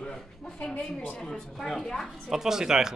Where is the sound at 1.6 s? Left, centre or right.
Centre.